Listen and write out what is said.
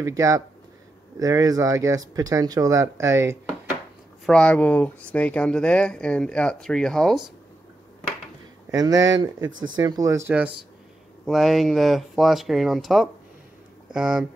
A gap, there is, I guess, potential that a fry will sneak under there and out through your holes. And then it's as simple as just laying the Flyscreen on top.